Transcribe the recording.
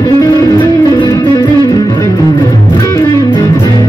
(no speech)